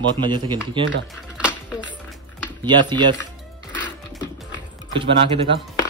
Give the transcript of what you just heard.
बहुत मजे से खेलती क्यों था? Yes yes. कुछ बना के दिखा।